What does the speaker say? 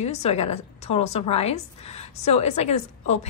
So I got a total surprise. So it's like this opaque.